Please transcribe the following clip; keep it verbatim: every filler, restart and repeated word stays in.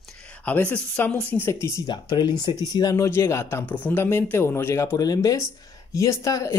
A veces usamos insecticida, pero el insecticida no llega tan profundamente o no llega por el envés y esta,